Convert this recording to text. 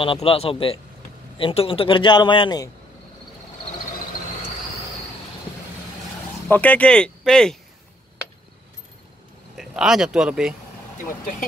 Mana pula sobek. Untuk kerja lumayan nih. Oke, Ki, P. Ah, jatuh tapi.